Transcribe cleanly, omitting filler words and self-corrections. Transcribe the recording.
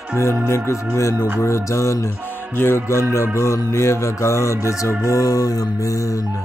Man, niggas, when we're done, you're gonna believe God is a woman.